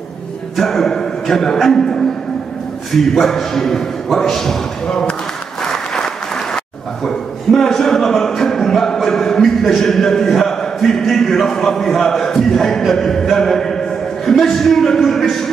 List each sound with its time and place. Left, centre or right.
0.6 s speech: centre
3.0 s a man's voice: centre
4.8 s speech: centre
5.6 s applause: centre
7.1 s a sound: centre
14.4 s a man's voice: centre